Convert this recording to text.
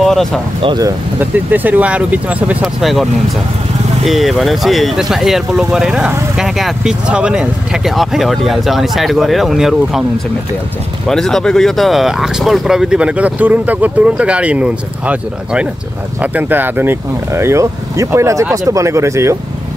पर छ। हजुर। अन्त त्यसरी उहाँहरू बिचमा सबै सरसफाइ गर्नुहुन्छ। ए भनेपछि त्यसमा एयर पोलो गरेर कहाँ कहाँ पिच छ भने ठ्याक्कै आफै हटिहाल्छ, अनि साइड गरेर उनीहरू उठाउनुहुन्छ मेटेरियल चाहिँ। भनेपछि तपाईँको यो त आक्सफल्ट प्रविधि भनेको त तुरुन्तको तुरुन्त गाडी हिँड्नुहुन्छ। हजुर हजुर, होइन? अत्यन्त आधुनिक। यो पहिला चाहिँ कस्तो बनेको रहेछ यो?